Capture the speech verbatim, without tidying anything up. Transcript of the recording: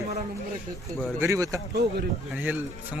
बरं, गरीब आहेत का? हो, गरीब. आणि हे समोर?